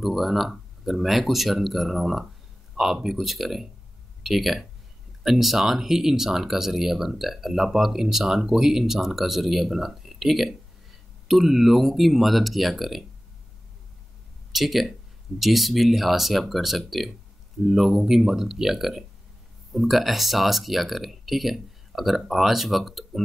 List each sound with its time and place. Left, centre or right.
0.0 s speech: centre
14.5 s speech: centre